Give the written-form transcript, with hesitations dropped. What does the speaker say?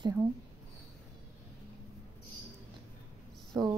हूँ। सो।